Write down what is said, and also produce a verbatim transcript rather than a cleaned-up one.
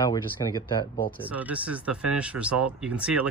Now we're just gonna get that bolted. So this is the finished result. You can see it looks